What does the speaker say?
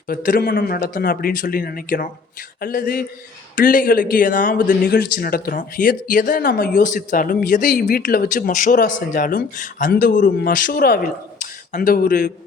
இப்போ திருமணம் நடத்தணும் அப்படின்னு சொல்லி நினைக்கிறோம், அல்லது பிள்ளைகளுக்கு ஏதாவது நிகழ்ச்சி நடத்துகிறோம். எதை நம்ம யோசித்தாலும், எதை வீட்டில் வச்சு மஷூரா செஞ்சாலும், அந்த ஒரு மஷூராவில், அந்த ஒரு.